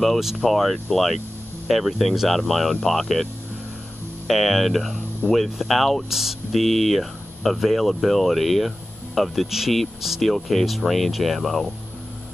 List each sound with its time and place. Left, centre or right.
0.0 s speech: centre
4.3 s speech: centre